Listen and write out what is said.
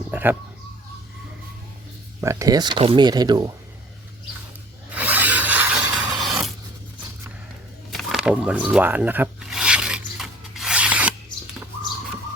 นะครับ มา test คมมีดให้ดู คมหวานๆนะครับ